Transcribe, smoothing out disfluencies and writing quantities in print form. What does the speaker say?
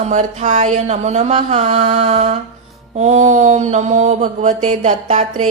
समर्थाय नमो नमः। ॐ नमो भगवते दत्तात्रेय।